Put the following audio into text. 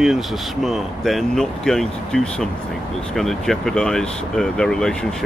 Iranians are smart. They're not going to do something that's going to jeopardize their relationship.